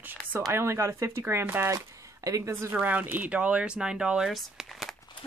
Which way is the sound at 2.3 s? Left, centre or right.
Right.